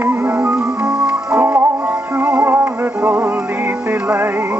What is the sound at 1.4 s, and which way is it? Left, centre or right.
Music, right.